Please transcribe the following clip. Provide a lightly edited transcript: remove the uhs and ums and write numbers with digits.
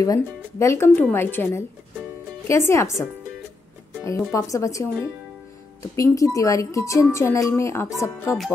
Everyone, welcome to my channel. कैसे हैं आप सब? I hope आप सब अच्छे होंगे। तो पिंकी तिवारी किचन चैनल में आप सबका।